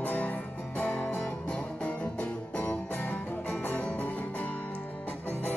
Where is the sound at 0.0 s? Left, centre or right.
Left.